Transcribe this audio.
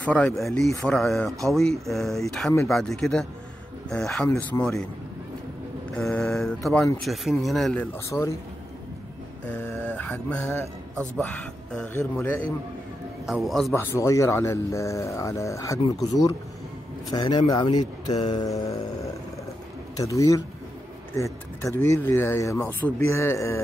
الفرع يبقى ليه فرع قوي يتحمل بعد كده حمل ثمار يعني. طبعا شايفين هنا القصاري حجمها أصبح غير ملائم أو أصبح صغير على حجم الجذور، فهنعمل عملية تدوير مقصود بها.